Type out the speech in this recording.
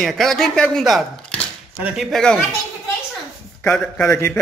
Cada quem pega um dado. Cada quem pega um. Mas tem que ter três chances. Cada quem pega.